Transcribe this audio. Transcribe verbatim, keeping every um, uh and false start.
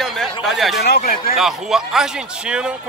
Aliás, da Rua Argentina.